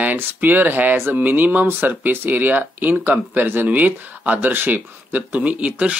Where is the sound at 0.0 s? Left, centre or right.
Right.